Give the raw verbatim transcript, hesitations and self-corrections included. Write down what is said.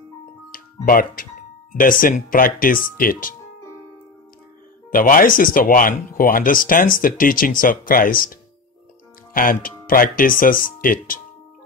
but doesn't practice it. The wise is the one who understands the teachings of Christ and practices it.